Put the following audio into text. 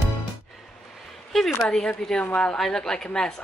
Hey everybody, hope you're doing well. I look like a mess.